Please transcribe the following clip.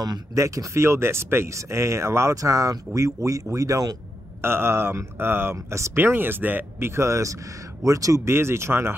That can fill that space. And a lot of times we don't experience that because we're too busy trying to